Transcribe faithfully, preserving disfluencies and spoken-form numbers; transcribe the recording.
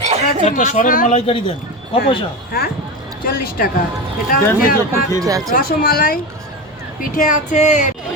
একটা সরের মালাইকারি দেন, ক পয়সা? হ্যাঁ, চল্লিশ টাকা। এটা হচ্ছে দেন দেখি একটু আপনার খেয়ে দেখি। রসমালাই পিঠে আছে।